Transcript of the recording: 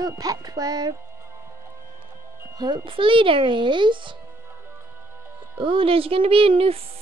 Petware. Hopefully there is. Oh, there's gonna be a new